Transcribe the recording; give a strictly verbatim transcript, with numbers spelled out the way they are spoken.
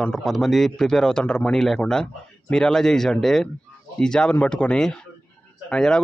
ఉంటారు, కొంతమంది ప్రిపేర్ అవుతుంటారు మనీ లేకుండా. మీరు ఎలా చేయొచ్చు అంటే ఈ జాబ్ని పట్టుకొని ఎలా.